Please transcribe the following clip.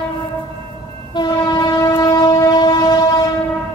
(no speech)